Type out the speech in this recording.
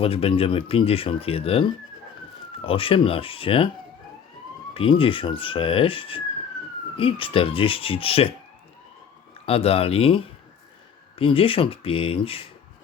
Będziemy 51, 18, 56 i 43. A dali 55,